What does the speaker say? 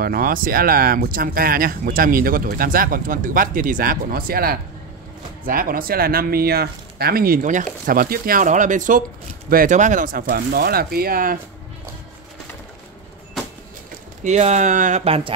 Nó sẽ là 100k nhá, 100.000 cho con thổi tam giác. Còn con tự bắt kia thì giá của nó sẽ là 50 80.000 các bác nhá. Sản phẩm tiếp theo đó là bên shop về cho bác cái dòng sản phẩm đó là cái bàn chải.